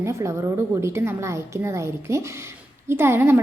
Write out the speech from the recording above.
ഫ്ലവറോട് കൂടിയിട്ട് നമ്മൾ അയക്കുന്നതായിരിക്കും. ഇതാണ് നമ്മുടെ.